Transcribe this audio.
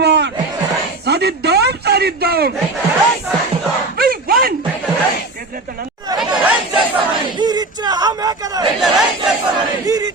సాధిద్దాం, సాధిద్దాం. We won. మీరిచ్చిన హామీ కదా. మీరు.